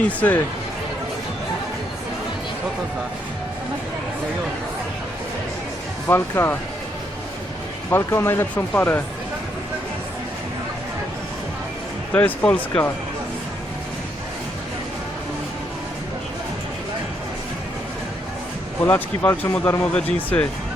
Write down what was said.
Dżinsy. Co to za? Walka. Walka o najlepszą parę. To jest Polska. Polaczki walczą o darmowe dżinsy.